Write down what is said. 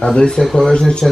Радуйся, ковержниче.